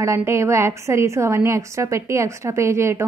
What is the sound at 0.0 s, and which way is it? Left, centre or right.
A woman's voice, right.